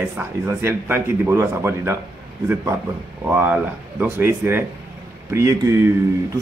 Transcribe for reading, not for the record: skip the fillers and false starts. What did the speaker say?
Ça. Essentiel, tant que Debordo a sa voix dedans, vous êtes partant. Voilà. Donc soyez sereins. Priez que tout.